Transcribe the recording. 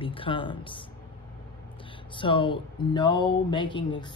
Becomes. So no making